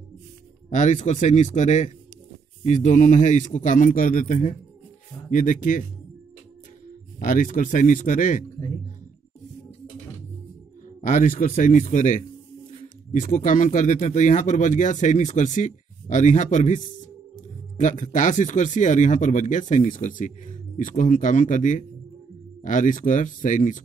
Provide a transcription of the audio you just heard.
R square sine square A इस दोनों में है, इसको कॉमन कर देते हैं। ये देखिए R square sine square A, R square sine square A, इसको कॉमन कर देते हैं तो यहाँ पर बच गया साइन स्क्वायर सी और यहाँ पर भी कास स्क्वायर सी और यहाँ पर बच गया साइन स्क्वायर सी। इसको हम कॉमन कर दिए, are square sine.